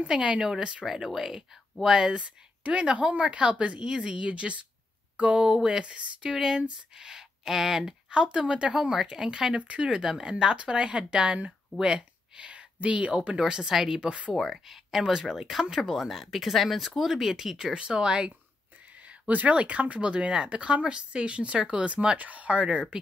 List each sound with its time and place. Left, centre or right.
0.1 s speech: right
0.9 s speech: centre
2.6 s speech: right
4.3 s a woman's voice: right
6.3 s speech: centre
8.1 s speech: right
9.6 s speech: right
13.4 s speech: centre
14.0 s speech: right
14.3 s speech: centre
14.7 s speech: centre
17.7 s speech: right
19.0 s speech: right